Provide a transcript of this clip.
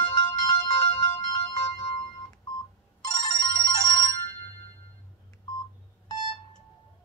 (no speech)